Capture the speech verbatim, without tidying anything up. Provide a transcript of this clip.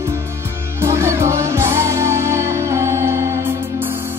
Come vorrei.